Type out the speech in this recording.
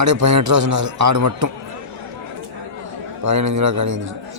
ஆடே 18 ரூபா சொன்னார். ஆடு மட்டும் 15 ரூபா காலி வந்துச்சு.